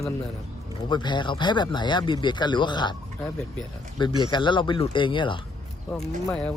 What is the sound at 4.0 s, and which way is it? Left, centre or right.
Speech, centre.